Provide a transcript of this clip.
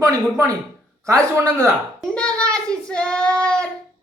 Morning, good morning. காசு கொண்டு வந்ததா? என்ன காசு சார்?